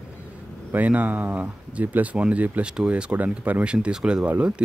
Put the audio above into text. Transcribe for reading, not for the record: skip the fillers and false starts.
పైన G+1 G+2 వేసుకోవడానికి permission తీసుకోలేదు వాళ్ళు.